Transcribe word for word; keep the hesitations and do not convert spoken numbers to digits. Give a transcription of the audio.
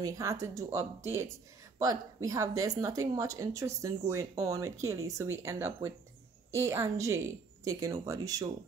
We had to do updates, but we have there's nothing much interesting going on with Kaylee, so we end up with A and J taking over the show.